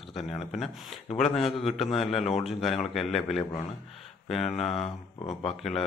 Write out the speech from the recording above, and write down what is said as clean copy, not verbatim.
തന്നെയാണ്. പിന്നെ ഇവിടെ നിങ്ങൾക്ക് കിട്ടുന്ന എല്ലാ ലോഡ്ജും കാര്യങ്ങളൊക്കെ എല്ലാം അവൈലബിൾ ആണ്. പിന്നെ ബാക്കിയുള്ള.